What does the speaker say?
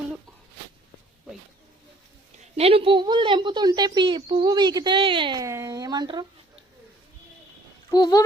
నేను పువ్వులు తెంపుతుంటే పువ్వు వీకితే ఏమంటారు, పువ్వు.